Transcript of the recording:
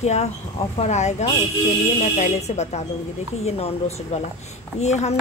क्या ऑफ़र आएगा उसके लिए मैं पहले से बता दूंगी। देखिए ये नॉन रोस्टेड वाला, ये हम।